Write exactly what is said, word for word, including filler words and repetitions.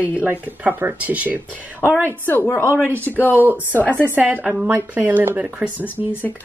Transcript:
Like proper tissue. All right, so we're all ready to go. So as I said, I might play a little bit of Christmas music.